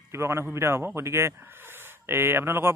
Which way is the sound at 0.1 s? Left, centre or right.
Right.